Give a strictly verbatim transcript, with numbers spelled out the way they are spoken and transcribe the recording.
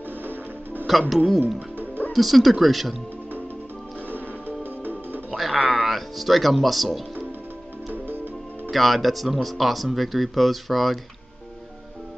Kaboom! Disintegration. Wah! Strike a muscle. God, that's the most awesome victory pose, Frog.